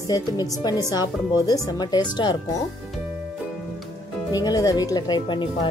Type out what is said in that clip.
சேர்த்து மிக்ஸ் பண்ணி சாப்பிடும்போது செம்ம டேஸ்ட்டாக இருக்கும். நீங்களும் இதை வீட்டில் ட்ரை பண்ணி பாருங்கள்.